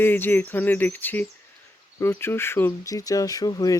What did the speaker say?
এই যে এখানে দেখছি প্রচুর সবজি চাষও হয়েছে।